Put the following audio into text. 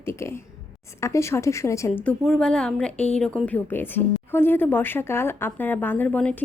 দিকে। আপনি সঠিক শুনেছেন, দুপুরবেলা আমরা এই রকম ভিউ পেয়েছি। এখন যেহেতু বর্ষাকাল, আপনারা বান্দরবনের ঠিক